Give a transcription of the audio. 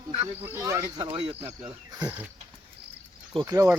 दुसरी कुठली गाडी चालवा येत नाही आपल्याला. कोकिळा.